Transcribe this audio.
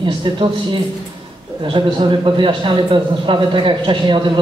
Instytucji, żeby sobie powyjaśniali pewne sprawy, tak jak wcześniej o tym.